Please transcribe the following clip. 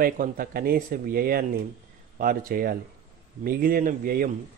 కొంత కనీస వ్యయాన్ని వారు చేయాలి. మిగిలిన వ్యయం.